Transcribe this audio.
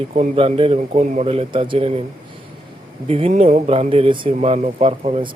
কোন ব্র্যান্ডের এবং কোন মডেলের তা জেনে নিন। বিভিন্ন ব্র্যান্ডের এসির মান ও পারফরমেন্স।